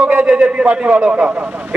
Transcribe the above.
हो गया JJP party वालों का।